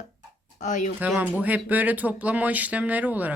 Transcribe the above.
Aa, yok. Tamam, bu hep böyle toplama işlemleri olarak.